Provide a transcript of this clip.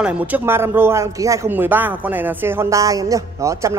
Này một chiếc Maramro đăng ký 2013, con này là xe Honda anh em nhá. Đó,